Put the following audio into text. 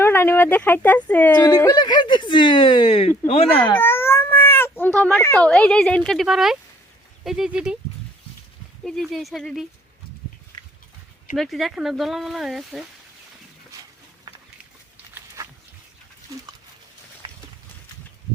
রানি মধ্যে খাইতাছে। চুলি খুলে খাইতেছে ও না। উনথা মারতো এই যে ইনকাটি পার হয়, এই যে এই যে এই যে এই সাইডে দি ব্যক্তি দেখে না, দোলামোলা হয়ে আছে।